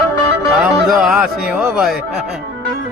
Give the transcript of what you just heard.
આમ જો આ સિંહ હો ભાઈ.